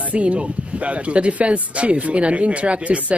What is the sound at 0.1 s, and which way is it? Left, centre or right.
Speech, right.